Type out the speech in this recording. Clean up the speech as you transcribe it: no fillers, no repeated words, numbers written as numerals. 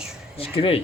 Skrei.